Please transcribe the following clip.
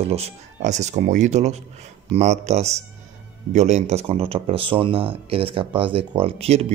Los haces como ídolos, matas, violentas con otra persona, eres capaz de cualquier.